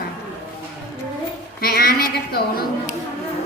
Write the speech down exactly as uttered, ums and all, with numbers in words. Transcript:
ให้อ่านในจักโตหนึง.